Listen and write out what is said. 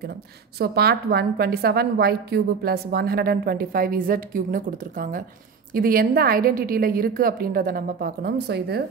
So part 1 27y cube plus 125z கியூப்னு கொடுத்துருக்காங்க. இது எந்த ஐடென்டிட்டியில் இருக்குது அப்படின்றத நம்ம பார்க்கணும். ஸோ இது